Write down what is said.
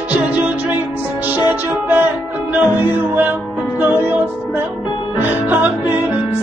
Shared your dreams and shared your bed. I know you well, I know your smell. I've been.